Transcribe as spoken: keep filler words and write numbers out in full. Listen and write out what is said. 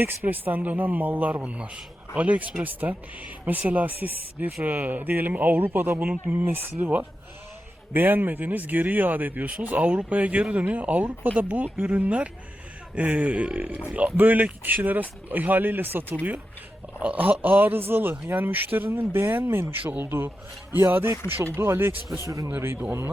AliExpress'ten dönen mallar bunlar. AliExpress'ten mesela siz bir e, diyelim Avrupa'da bunun mümessili var. Beğenmediniz, geri iade ediyorsunuz. Avrupa'ya geri dönüyor. Avrupa'da bu ürünler e, böyle kişilere ihaleyle satılıyor. A- arızalı, yani müşterinin beğenmemiş olduğu, iade etmiş olduğu AliExpress ürünleriydi onlar.